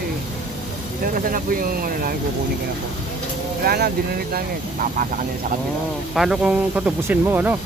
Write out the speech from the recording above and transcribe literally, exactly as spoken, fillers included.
Sir, saan na po yung ano namin, kukunin ko na po. Wala na, dinunit namin. Papasa kanila sa kabila. Oh, paano kung tutubusin mo, ano?